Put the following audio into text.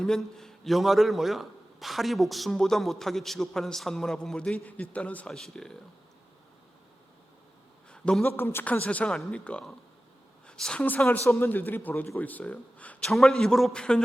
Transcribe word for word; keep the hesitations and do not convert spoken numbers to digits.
아니면 영아를 뭐야? 파리 목숨보다 못하게 취급하는 산모나 부모들이 있다는 사실이에요. 너무나 끔찍한 세상 아닙니까? 상상할 수 없는 일들이 벌어지고 있어요. 정말 입으로 표현.